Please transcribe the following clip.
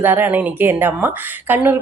ചുരിദാറാണ് എനിക്ക് എന്റെ അമ്മ കണ്ണൂർ.